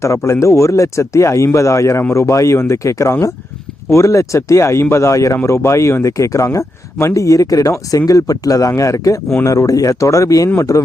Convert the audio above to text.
தரப்புலேருந்து 1,50,000 ரூபாய் வந்து கேட்குறாங்க. 1,50,000 ரூபாய் வந்து கேட்குறாங்க. வண்டி இருக்கிற இடம் செங்கல்பட்டில் தாங்க இருக்குது. ஓனருடைய தொடர்பு எண் மற்றும்